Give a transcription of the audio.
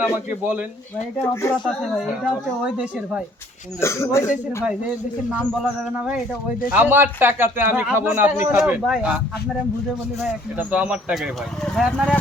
আমাকে বলেন। ভাই, এটা অপরাধ আছে ভাই, এটা হচ্ছে ওই দেশের ভাই, কোন দেশের? ওই দেশের ভাই, যে দেশের নাম বলা যাবে না ভাই, এটা ওই দেশের। আমার টাকাতে আমি খাবো না, আপনি খাবেন? ভাই, আপনার আমি বুঝে বলি ভাই, এক এটা তো আমার টাকাই ভাই। ভাই, আপনারা।